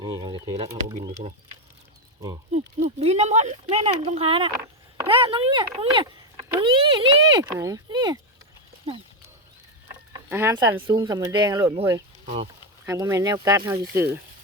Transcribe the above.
นี่เราจะเทแล้วน้องบินดูใช่ไหม นู่นบินน้ำพ่อแม่น่ะตรงขาน่ะนะตรงเนี้ยตรงเนี้ยตรงนี้นี่ ไหน นี่ อาหารสั่นสูงสมุนแดงโหลดบ่เฮ้ย อืม หากบ่แม่นแนวกัดเฮาสิซื้อ